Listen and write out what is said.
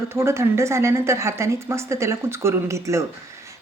थोडं थंड झाल्यानंतर हातानेच मस्त त्याला कुचकरून घेतलं.